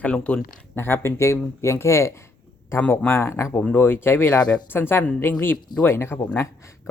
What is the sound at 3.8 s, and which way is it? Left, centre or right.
Speech, left.